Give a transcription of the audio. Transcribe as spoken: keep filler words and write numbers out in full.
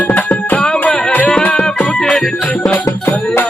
தாமரை பூத்திருச்சு.